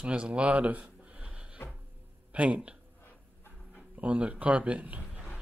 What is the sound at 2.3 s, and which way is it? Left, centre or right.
Speech, right.